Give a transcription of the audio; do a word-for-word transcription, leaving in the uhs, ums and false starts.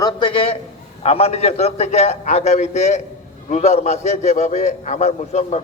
তরফ থেকে, আমার নিজের তরফ থেকে আগামীতে রোজার মাসে যেভাবে আমার মুসলমান।